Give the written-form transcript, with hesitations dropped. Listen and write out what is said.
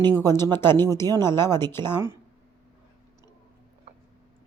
நீங்கள் கொஞ்சமாக தண்ணி ஊற்றியும் நல்லா வதக்கலாம்.